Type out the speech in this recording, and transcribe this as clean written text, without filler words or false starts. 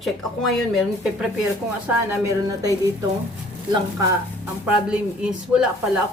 Check ako ngayon, meron pe-prepare ko nga sana, meron na tayo dito langka. Ang problem is, wala pala.